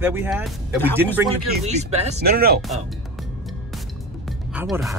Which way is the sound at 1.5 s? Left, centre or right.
Right.